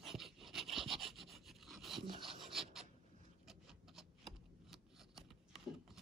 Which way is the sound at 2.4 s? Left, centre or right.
Centre.